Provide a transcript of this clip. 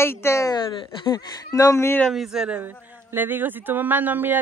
Hater. No mira mi cerebro. Le digo, si tu mamá no mira.